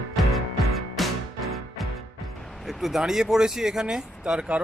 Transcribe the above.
একটু দাঁড়িয়ে পড়েছি এখানে, তার কারণ।